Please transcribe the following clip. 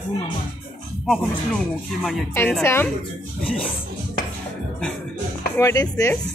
And some? What is this?